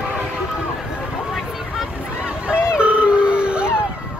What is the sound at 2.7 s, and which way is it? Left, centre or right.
Howl, right.